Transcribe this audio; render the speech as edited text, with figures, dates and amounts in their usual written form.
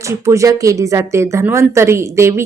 पूजा केली जाते. धन्वंतरी देवी.